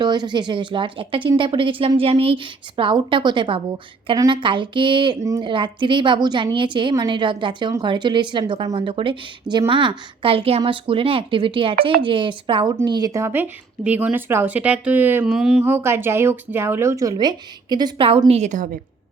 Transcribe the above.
এসব শেষ হয়ে গেছিলো। আর একটা চিন্তায় পড়ে গেছিলাম যে আমি এই স্প্রাউটটা কোথায় পাবো, কেননা কালকে রাত্রিরেই বাবু জানিয়েছে, মানে রাত্রে যখন ঘরে চলে এসেছিলাম দোকান বন্ধ করে, যে মা কালকে আমার স্কুলে না অ্যাক্টিভিটি আছে, যে স্প্রাউট নিয়ে যেতে হবে, বেগুন স্প্রাউট, সেটা তো মুং হোক আর যাই হোক, যা হলেও চলবে, কিন্তু স্প্রাউট নিয়ে যেতে হবে।